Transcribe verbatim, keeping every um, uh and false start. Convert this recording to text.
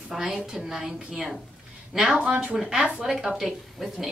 five to nine P M Now on to an athletic update with Nate.